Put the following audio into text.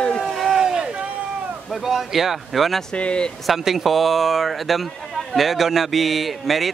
Bye bye. Yeah, you wanna say something for them? They're gonna be married.